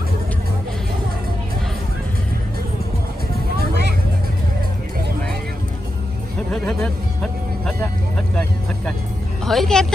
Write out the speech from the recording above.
Hết hết hết hết hết hết hết hết cây, hết cây. Ôi, cái em.